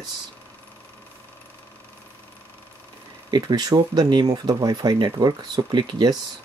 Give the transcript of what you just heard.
It will show up the name of the Wi-Fi network, so click yes.